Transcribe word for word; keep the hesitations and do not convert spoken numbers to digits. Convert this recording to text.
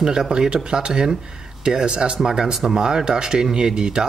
Eine reparierte Platte hin. Der ist erstmal ganz normal. Da stehen hier die Daten.